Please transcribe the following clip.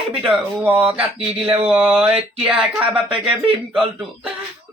আহিবি তই। অ, কাটি দিলে। অ, এতিয়া খা বাপেকে ভীমকলটো।